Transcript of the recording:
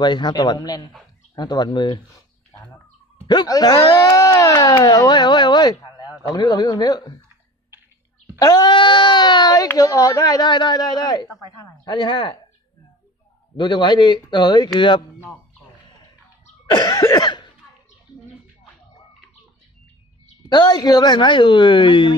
ไปห้ามตวัด ผมเล่น ห้ามตวัดมือ ฮึบเอ้ยเอาไว้เอาไว้เอาไว้ ทันแล้ว สองนิ้วสองนิ้วสองนิ้ว เอ้ยเกือบออกได้ได้ได้ได้ได้ ต้องไปท่าไหน ท่าที่ห้า ดูจังหวะให้ดีเอ้ยเกือบ นอก เอ้ยเกือบแล้วเห็นไหมเอ้ย